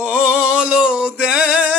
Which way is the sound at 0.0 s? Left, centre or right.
Centre.